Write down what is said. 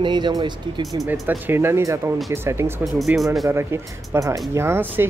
नहीं जाऊंगा इसकी, क्योंकि मैं इतना छेड़ना नहीं चाहता हूँ उनके सेटिंग्स को जो भी उन्होंने कर रखी है। पर हाँ, यहाँ से।